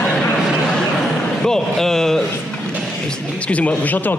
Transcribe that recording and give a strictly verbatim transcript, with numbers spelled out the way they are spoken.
Bon, euh, excusez-moi, vous chantez en